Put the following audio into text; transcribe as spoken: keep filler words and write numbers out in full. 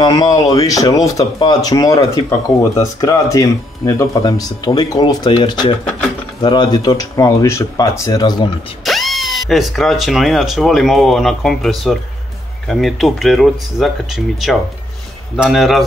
Malo više lufta, pa ću morat ipak ovo da skratim. Ne dopada mi se toliko lufta jer će da radi točak malo više pa će se razlomiti. E, skraćeno, inače volim ovo na kompresor, kad mi je tu pri ruci, zakačim i ćao. Da ne